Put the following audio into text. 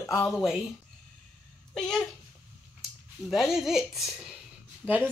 All the way. But yeah, that is it. That is.